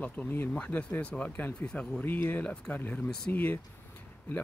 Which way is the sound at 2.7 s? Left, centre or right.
Left.